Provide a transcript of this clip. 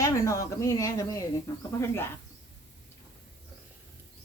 งหนอก็มีแหนงก็มีนี่เขาบ่ทันอยาก